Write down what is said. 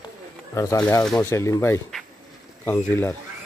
আর সালেহ আহমদ সেলিম ভাই, কাউন্সিলর।